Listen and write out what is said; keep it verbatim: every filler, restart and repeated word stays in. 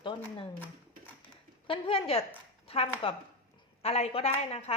ต้นหนึ่ง เพื่อนๆจะทำกับอะไรก็ได้นะคะ